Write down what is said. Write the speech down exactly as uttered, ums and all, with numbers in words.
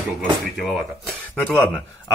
двадцать три киловатта. Но это ладно.